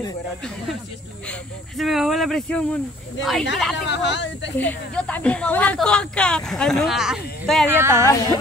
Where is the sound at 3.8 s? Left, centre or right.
Left.